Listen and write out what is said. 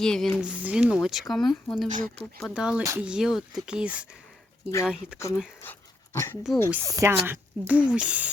Є він з дзвіночками, вони вже попадали, і є от такий з ягідками. Буся, Буся.